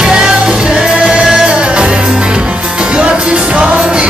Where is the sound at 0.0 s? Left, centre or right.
Centre.